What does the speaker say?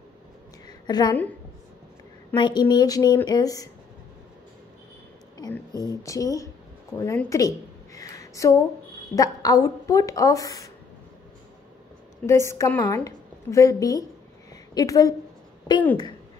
Run. My image name is mag:3. So the output of this command will be, it will ping.